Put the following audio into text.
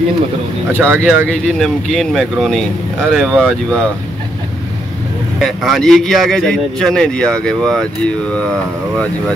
اچھا، اگے آ گئی جی نمکین میکرونی۔ ارے واہ جی واہ۔ ہاں جی، ایہہ کی آ گیا جی؟ چنے جی۔ چنے جی آ گئے۔ واہ جی واہ، واہ جی واہ۔